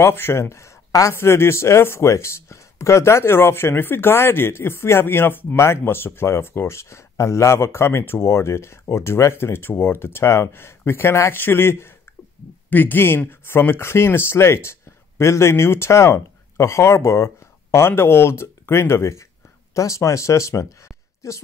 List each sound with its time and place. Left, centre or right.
0.0 s speech: left